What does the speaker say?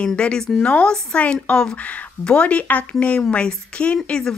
There is no sign of body acne. My skin is